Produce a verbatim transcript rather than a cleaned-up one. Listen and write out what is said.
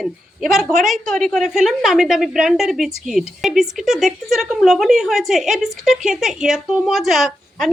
এবার ঘরেই তৈরি করে ফেলুন নামি দামি ব্র্যান্ডের বিস্কিট। এই বিস্কিটটা দেখতে যেরকম লোভনীয় হয়েছে, এই বিস্কিটটা খেতে এত মজা। আর।